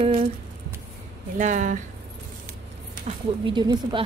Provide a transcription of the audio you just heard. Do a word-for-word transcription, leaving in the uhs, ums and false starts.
Yelah, aku buat video ni sebab.